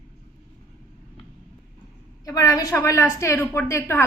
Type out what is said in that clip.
এবার আমি সবাই লাস্টে এর উপর দিয়ে একটু